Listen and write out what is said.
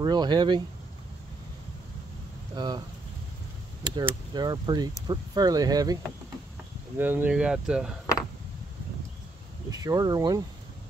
Real heavy, but they are fairly heavy. And then you got the shorter one.